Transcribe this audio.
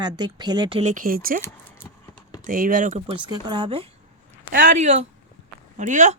অর্ধেক ফেলে ঠেলে খেয়েছে। তো এইবার ওকে পরিষ্কার করা হবে। Oreo Oreo.